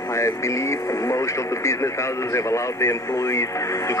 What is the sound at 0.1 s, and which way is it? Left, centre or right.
Speech, left.